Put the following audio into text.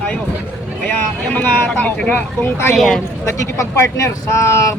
Tayo. Kaya yung mga tao, kung tayo Ayan. nakikipag-partner sa